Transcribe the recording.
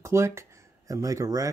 Click and make a rack.